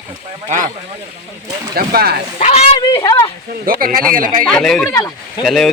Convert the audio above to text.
हा, शाबास. डोकं खाली गेलं पाहिजे. त्याला येऊ दे, त्याला येऊ.